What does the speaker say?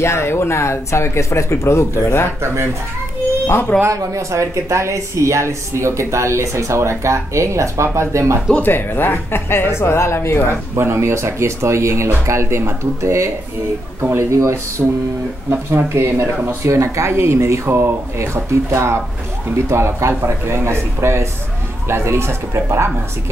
Ya de una sabe que es fresco el producto, ¿verdad? Exactamente. Vamos a probar algo, amigos, a ver qué tal es y ya les digo qué tal es el sabor acá en las papas de Matute, ¿verdad? Eso, dale, amigo. Bueno, amigos, aquí estoy en el local de Matute. Como les digo, es una persona que me reconoció en la calle y me dijo, Jotita, te invito al local para que vengas y pruebes las delicias que preparamos. Así que